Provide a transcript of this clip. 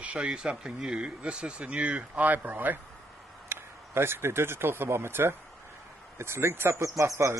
Show you something new. This is the new iBraai, basically a digital thermometer. It's linked up with my phone.